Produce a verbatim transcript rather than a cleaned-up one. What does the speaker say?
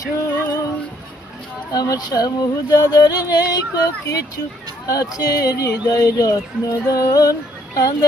আমার শামু দাদার নেই কো কিছু, আছে হৃদয় রত্নদন।